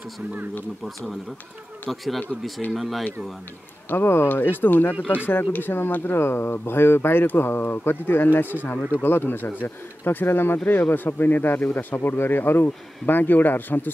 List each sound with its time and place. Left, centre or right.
1.9 s speech: centre
3.9 s speech: left